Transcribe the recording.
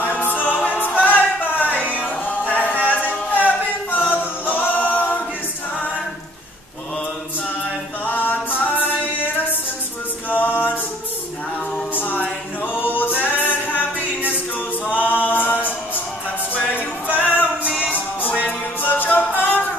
I'm so inspired by you. That hasn't happened for the longest time. Once I thought my innocence was gone. Now I know that happiness goes on. That's where you found me when you put your arms.